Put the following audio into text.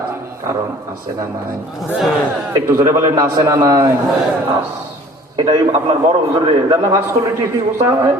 কারণ আছে না নাই? একটু জোরে বলেন, আছে না নাই? এটাই আপনার বড় হুজুর রে জানা 5 কোটি কি হয়।